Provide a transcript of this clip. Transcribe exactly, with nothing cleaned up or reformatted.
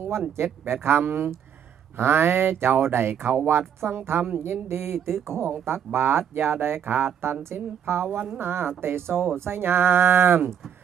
วันเจ็ดแปดคำ ให้เจ้าได้เข้าวัดฟังธรรมยินดีถือของตักบาตรอย่าได้ขาดตันศีลภาวนาเตโสสยาม